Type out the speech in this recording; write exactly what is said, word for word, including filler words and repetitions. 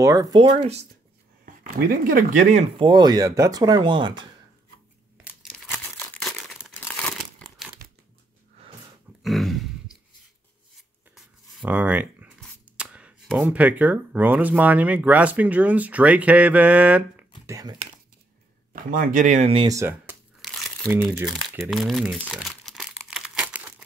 Forest. We didn't get a Gideon foil yet. That's what I want. All right. Bone Picker, Rona's Monument, Grasping Drunes, Drake Haven. Damn it. Come on, Gideon and Nissa. We need you. Gideon and Nissa.